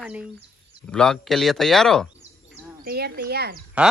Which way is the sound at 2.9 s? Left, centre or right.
Right.